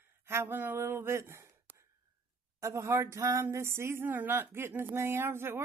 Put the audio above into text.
Having a little bit of a hard time this season or not getting as many hours at work.